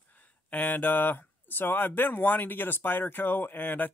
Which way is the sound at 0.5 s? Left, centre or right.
Left.